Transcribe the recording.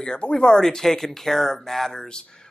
Here, but we've already taken care of matters.